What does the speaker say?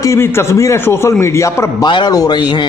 की भी तस्वीरें सोशल मीडिया पर वायरल हो रही हैं।